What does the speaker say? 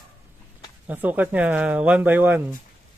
Ang sukat niya 1 by 1.